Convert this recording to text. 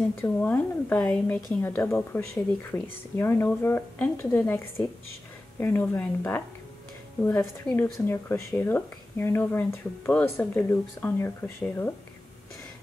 Into one by making a double crochet decrease, yarn over and to the next stitch, yarn over and back. You will have 3 loops on your crochet hook, yarn over and through both of the loops on your crochet hook.